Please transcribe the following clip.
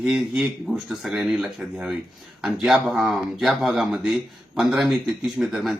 ही एक गोष्ट सगळ्यांनी लक्षात घ्यावी. आणि ज्या भागामध्ये 15 मे ते 30 मे दरम्यान.